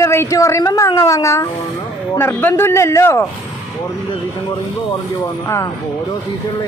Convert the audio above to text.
Rate കുറയുമ്പോ മാങ്ങ വാങ്ങാ, നിർബന്ധമില്ലല്ലോ. ഓറഞ്ചിന്റെ season കുറയുമ്പോൾ ഓറഞ്ച് വാങ്ങാം. അപ്പോൾ ഓരോ സീസണിൽ.